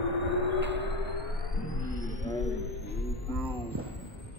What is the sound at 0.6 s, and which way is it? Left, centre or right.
Music, right.